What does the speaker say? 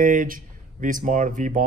Vsmart, V-Bond.